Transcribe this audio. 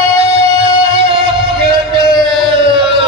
Niranjan.